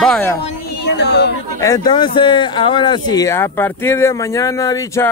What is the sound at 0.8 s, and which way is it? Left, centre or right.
Speech, left.